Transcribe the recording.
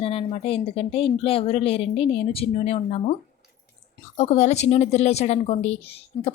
అనమాట. ఎందుకంటే ఇంట్లో ఎవరు లేరండి, నేను చిన్నునే ఉన్నాము. ఒకవేళ చిన్ను నిద్ర లేచాడు అనుకోండి, ఇంకా.